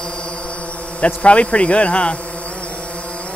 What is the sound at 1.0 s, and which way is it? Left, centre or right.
Speech, left.